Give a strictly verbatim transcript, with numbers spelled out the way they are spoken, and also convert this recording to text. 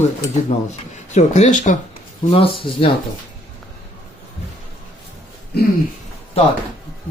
Од'єдналися. Все, кришка у нас знята. Так.